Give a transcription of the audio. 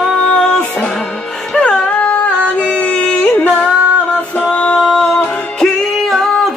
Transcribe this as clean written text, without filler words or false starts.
사랑이 남아서 기억.